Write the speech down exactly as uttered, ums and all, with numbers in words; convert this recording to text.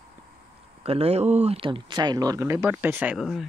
ก็เลยโอ้ยต้องใช้รถก็เลยบ่ไปไส